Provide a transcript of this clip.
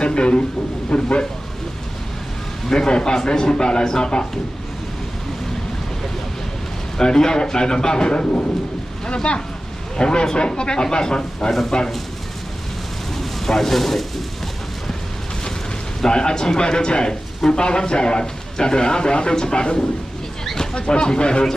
卖你，这毋买，毋免500，毋免400，来300。来，你要来200块的。来200。红肉松，阿爸蒜，来200。来，谢谢。来，啊，鸡块要食的，规包敢食会完，食落啊无啊买100的。我鸡块好食。